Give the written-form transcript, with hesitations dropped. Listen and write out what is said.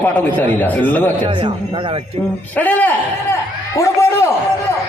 പാട്ടൊന്നും വെച്ചറിയില്ല, ഉള്ളതൊക്കെ. റെഡിയല്ലേ? കൂടെ പാടുവോ?